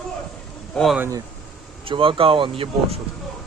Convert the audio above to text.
Вон они. Чувака вон ебошут.